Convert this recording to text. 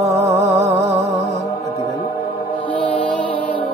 ଏତିକି ଗାଇଲୁ।